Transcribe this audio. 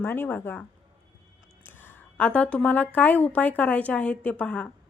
वागा. आता तुम्हाला काय उपाय करायचे आहेत ते पहा.